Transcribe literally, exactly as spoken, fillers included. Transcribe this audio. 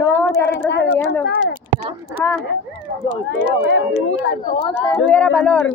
No, está retrocediendo. Ah. No hubiera valor.